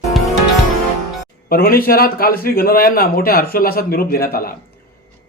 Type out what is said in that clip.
परभणी शहरात काल श्री गणरायांना मोठ्या हर्षोल्लासात निरोप देण्यात आला.